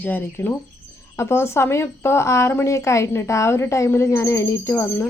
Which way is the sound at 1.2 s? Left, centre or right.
Left.